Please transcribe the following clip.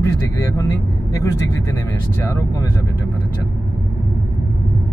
20 degree, এখনই 21 ডিগ্রিতে নেমে এসছে, আরও কমে যাবে টেম্পারেচার।